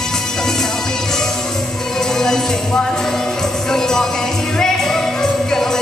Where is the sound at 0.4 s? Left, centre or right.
Centre.